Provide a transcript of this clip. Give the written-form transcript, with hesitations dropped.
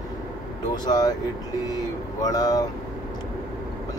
Dosa, idli, vada.